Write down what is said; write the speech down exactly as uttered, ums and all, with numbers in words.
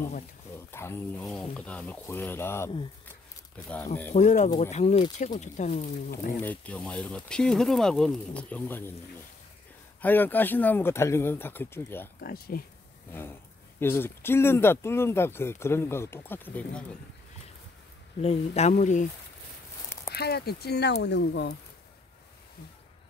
것 같아. 그 당뇨, 그 다음에 고혈압, 그 다음에 어, 고혈압하고 당뇨에 최고 좋다는 거 같아요. 동맥경화 이런 거 피 흐름하고는 연관이 있는 거야. 하여간 가시나무가 달린 건 다 그쪽이야. 가시. 어. 그래서 찔른다, 뚫는다 그, 그런 거하고 똑같아, 맥락은. 원래 이 나물이 하얗게 찐 나오는 거.